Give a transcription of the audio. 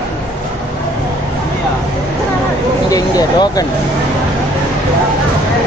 இங்கே இங்கே டோக்கன்.